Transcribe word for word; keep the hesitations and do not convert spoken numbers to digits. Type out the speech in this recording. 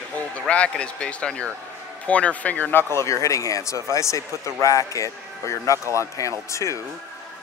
Hold the racket is based on your pointer finger knuckle of your hitting hand. So if I say put the racket or your knuckle on panel two,